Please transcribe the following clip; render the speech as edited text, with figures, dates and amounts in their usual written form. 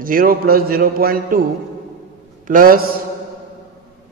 0 plus 0.2 plus.